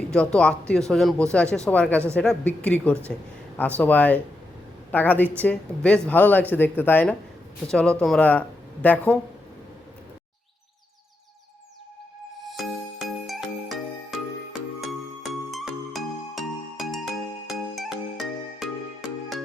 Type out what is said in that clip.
যত আত্মীয় স্বজন বসে আছে সবার কাছে সেটা বিক্রি করছে আর সবাই টাকা দিচ্ছে। বেশ ভালো লাগছে দেখতে, তাই না? তো চলো তোমরা দেখো।